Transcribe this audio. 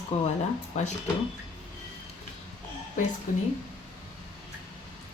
వేసుకోవాలా ఫస్ట్. వేసుకుని.